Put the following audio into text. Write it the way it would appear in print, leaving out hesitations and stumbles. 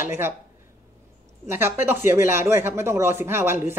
เลยครับ นะครับไม่ต้องเสียเวลาด้วยครับไม่ต้องรอ15วันหรือ